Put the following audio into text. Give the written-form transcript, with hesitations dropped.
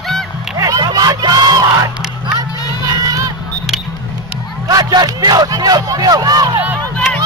Yes, come on, John! Spiel, spiel, spiel!